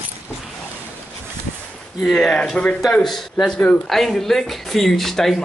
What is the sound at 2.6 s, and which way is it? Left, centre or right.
Speech, left.